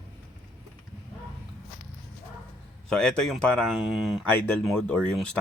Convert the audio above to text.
So, ito yung parang idle mode or yung